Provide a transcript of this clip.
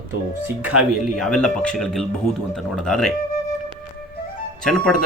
ಮತ್ತು ಸಿಗ್ಗಾವಿಯಲ್ಲಿ ಯಾವೆಲ್ಲ ಪಕ್ಷಗಳು ಗೆಲ್ಲಬಹುದು ಅಂತ ನೋಡೋದಾದರೆ, ಚನ್ನಪಟ್ಟಣದಲ್ಲಿ.